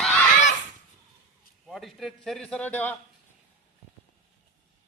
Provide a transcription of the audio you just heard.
Body straight, शरीर सरळ ठेवा.